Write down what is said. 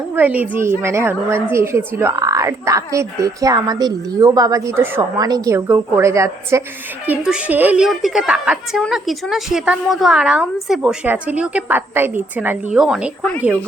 বলিজি মানে হনুমানজি এসেছিল, আর তাকে দেখে আমাদের লিও বাবাজি তো সমানে ঘেউ ঘেউ করে যাচ্ছে, কিন্তু সে লিওর দিকে তাকাচ্ছেও না কিছু না, সে তার মতো আরামসে বসে আছে, লিওকে পাত্তাই দিচ্ছে না। লিও অনেকক্ষণ ঘেউ।